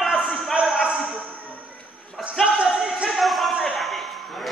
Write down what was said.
Asipo, ayo asipo. Mascriptures icheka kufambisa evhangeri.